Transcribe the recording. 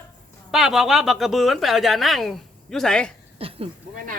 ป้าบอกว่าบักกระบือมันไปเอายานั่งอยู่ไส บ่แม่น